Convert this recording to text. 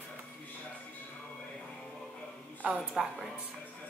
Oh, it's backwards.